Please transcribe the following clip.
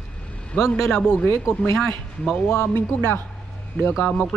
Vâng, đây là bộ ghế cột 12 mẫu Minh Quốc Đào được mộc.